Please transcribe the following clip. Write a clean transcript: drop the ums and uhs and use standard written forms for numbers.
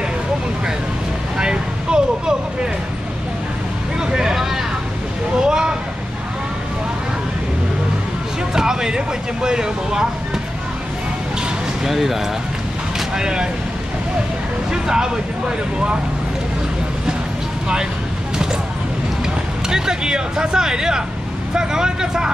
我问价，来，过无过过起来，你过起来，无啊。小杂卖咧，袂真买就无啊。今日来啊？来来来，小杂卖真买就无啊。来，你得去哦，炒啥会了？炒共款佮炒。